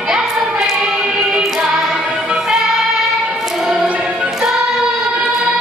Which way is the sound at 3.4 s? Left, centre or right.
Centre.